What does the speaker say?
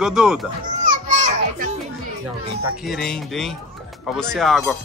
Ô, Duda. E alguém tá querendo, hein? Pra você água.